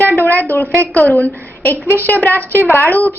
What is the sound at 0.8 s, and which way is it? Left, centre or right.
Speech, left.